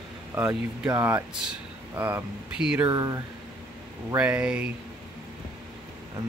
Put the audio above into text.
You've got Peter, Ray, and